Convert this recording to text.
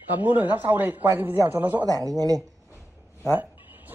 Cầm luôn ở giáp sau đây, quay cái video cho nó rõ ràng đi, nhanh lên. Đấy.